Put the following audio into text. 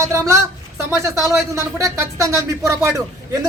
మాత్రంలో సమస్య సాల్వ్ అవుతుంది అనుకుంటే ఖచ్చితంగా మీ పొరపాటు.